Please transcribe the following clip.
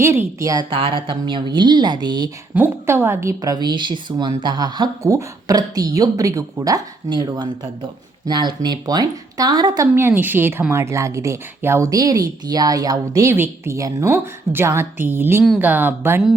ರೀತಿಯ ತಾರತಮ್ಯವಿಲ್ಲದೆ ಮುಕ್ತವಾಗಿ ಪ್ರವೇಶಿಸುವಂತಹ ಹಕ್ಕು ಪ್ರತಿಯೊಬ್ಬರಿಗೂ ಕೂಡ ನೀಡುವಂಥದ್ದು. ನಾಲ್ಕನೇ ಪಾಯಿಂಟ್, ತಾರತಮ್ಯ ನಿಷೇಧ ಮಾಡಲಾಗಿದೆ. ಯಾವುದೇ ರೀತಿಯ ಯಾವುದೇ ವ್ಯಕ್ತಿಯನ್ನು ಜಾತಿ, ಲಿಂಗ, ಬಣ್ಣ.